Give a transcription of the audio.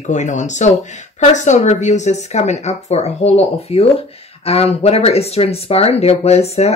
Going on. So personal reviews is coming up for a whole lot of you. Whatever is transpiring, there was